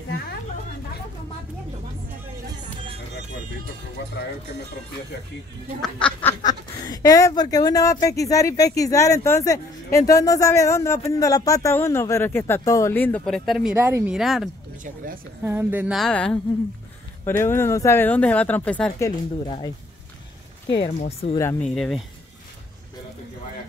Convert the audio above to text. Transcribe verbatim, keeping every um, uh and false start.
Andamos, andamos nomás viendo, vamos a regresar. El recuerdito que voy a traer que me tropiece aquí. Eh, porque uno va a pesquisar y pesquisar, entonces, entonces no sabe dónde va poniendo la pata uno, pero es que está todo lindo por estar mirar y mirar. Muchas gracias. De nada. Por eso uno no sabe dónde se va a trompezar. Qué lindura hay. Qué hermosura, mire, ve. Espérate que vaya.